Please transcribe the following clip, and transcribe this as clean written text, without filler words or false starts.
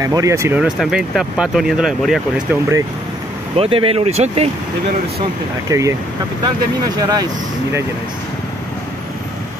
Memoria, si no está en venta, patoneando la memoria con este hombre. ¿Vos de Belo Horizonte? De Belo Horizonte. Ah, qué bien. Capital de Minas Gerais. De Minas Gerais.